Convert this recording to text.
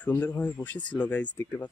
সুন্দরভাবে বসেছিল গাইজ, দেখতে পাচ্ছ।